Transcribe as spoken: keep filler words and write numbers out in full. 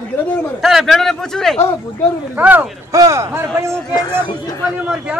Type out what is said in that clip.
तारे बेड़ो ने पूछू रे। हां, बुद्धर। हां, मार भाई वो के पूछ कोनी मार।